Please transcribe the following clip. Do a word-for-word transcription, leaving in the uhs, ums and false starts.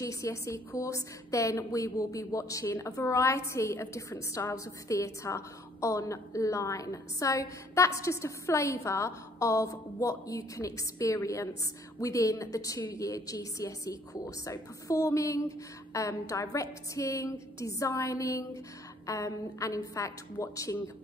G C S E course, then we will be watching a variety of different styles of theatre online. So that's just a flavour of what you can experience within the two-year G C S E course. So performing, um, directing, designing, um, and in fact watching